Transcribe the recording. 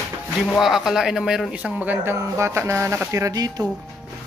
Di mo aakalain na mayroon isang magandang bata na nakatira dito.